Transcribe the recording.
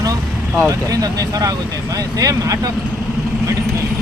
10ರಿಂದ 15 ಸಾವಿರ ಆಗುತ್ತೆ. Same auto.